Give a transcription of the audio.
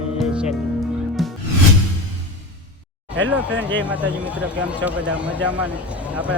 Hello friend, જય માતાજી મિત્રો, કેમ છો બધા? મજામાં ને? આપણે?